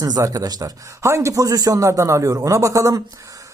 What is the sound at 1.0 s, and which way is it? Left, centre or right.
Speech, right.